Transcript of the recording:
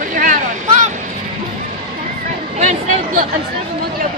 Put your hat on. Mom! Instead of a monkey,